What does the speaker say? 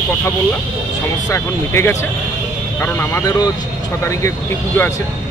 কথা বললাম, সমস্যা এখন মিটে গেছে, কারণ আমাদেরও 6 তারিখে খুঁটি পুজো আছে।